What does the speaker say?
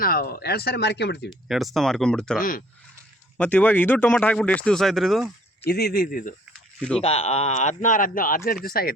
ನಾವು ಎರಡು ಸಾರಿ ಮಾರ್ಕೊಂಡ್ಬಿಡ್ತೀವಿ. ಎರಡು ಸಲ ಮಾರ್ಕೊಂಡ್ಬಿಡ್ತೀರ. ಮತ್ತು ಇವಾಗ ಇದು ಟೊಮೆಟೊ ಹಾಕ್ಬಿಟ್ಟು ಎಷ್ಟು ದಿವಸ ಆಯ್ತು ಇದು? ಇದು ಇದು ಇದು ಇದು ಇದು. ಈಗ 16, 18 ದಿವಸ ಆಗೈತೆ.